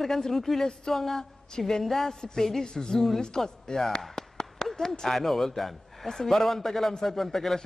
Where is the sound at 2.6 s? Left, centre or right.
Left.